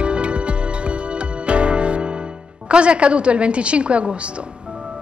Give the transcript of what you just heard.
Cosa è accaduto il 25 agosto?